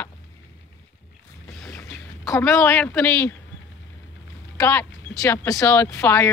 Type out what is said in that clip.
Carmelo Anthony got Jeff Bzdelik fired.